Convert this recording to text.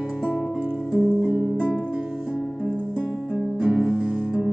(no speech)